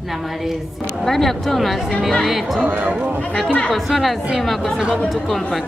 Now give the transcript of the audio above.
Na malezi. Baada ya kutoa maazimio yetu, lakini kwa swala zima, kwa sababu tuko.